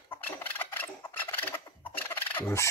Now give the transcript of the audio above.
(no speech)